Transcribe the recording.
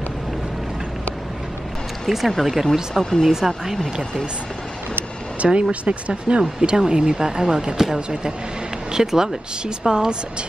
These are really good, and we just opened these up. I'm gonna get these. Do I need more snack stuff? No, you don't, Amy, but I will get those right there. Kids love their cheese balls.